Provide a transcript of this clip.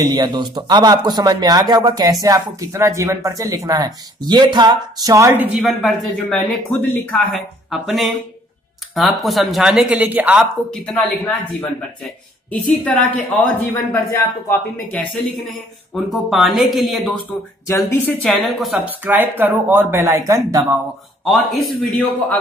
लिया दोस्तों। अब आपको समझ में आ गया होगा कैसे आपको कितना जीवन परिचय लिखना है। ये था शॉर्ट जीवन परिचय जो मैंने खुद लिखा है अपने आपको समझाने के लिए कि आपको कितना लिखना है जीवन परिचय। इसी तरह के और जीवन परिचय आपको कॉपी में कैसे लिखने हैं उनको पाने के लिए दोस्तों जल्दी से चैनल को सब्सक्राइब करो और बेल आइकन दबाओ और इस वीडियो को।